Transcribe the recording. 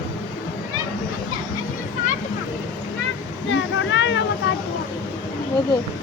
ரொனால்டோவை காட்டுவோம். எது?